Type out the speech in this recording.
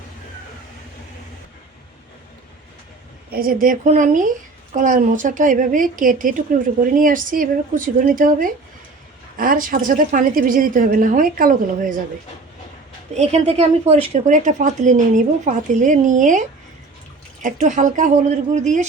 এই যে দেখুন, আমি কলার মোচাটা এভাবে কেটে টুকরো টুকরো করে নিয়ে আসছি। এভাবে কুচি করে নিতে হবে, আর সাথে সাথে পানিতে ভিজিয়ে দিতে হবে, না হয় কালো কালো হয়ে যাবে। তো এখান থেকে আমি পরিষ্কার করে একটা পাতিলে নিয়ে নিব। পাতিলে নিয়ে একটু হালকা হলুদের গুঁড়ো দিয়ে।